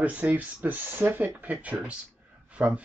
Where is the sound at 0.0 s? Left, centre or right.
Right.